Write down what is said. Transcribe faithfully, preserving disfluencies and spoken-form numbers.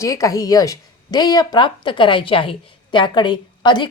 जे काही यश, ध्येय प्राप्त करायचे आहे त्याकडे अधिक.